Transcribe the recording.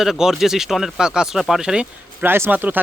Gorgeous স্টোনের কাজ করা পাড়ি শাড়ি, প্রাইস মাত্র।